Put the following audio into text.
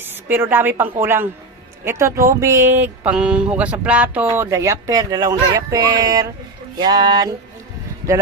Pero dami pang kulang. Ito tubig, panghugas sa plato, diaper, dalawang diaper. Yan.